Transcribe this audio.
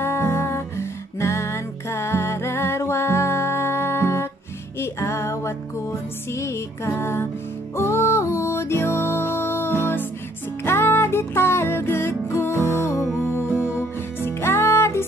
Nan kararwak, iawat kon sik-a. O Diyos, sik-a di talged ko, sik-a di